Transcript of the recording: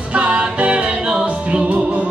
Spatele nostru.